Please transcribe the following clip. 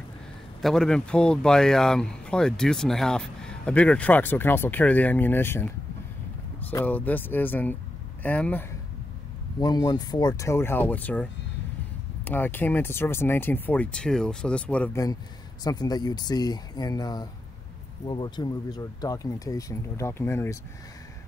That would have been pulled by probably a deuce and a half, a bigger truck, so it can also carry the ammunition. So this is an M114 towed howitzer. Came into service in 1942, so this would have been something that you'd see in World War II movies or documentation or documentaries.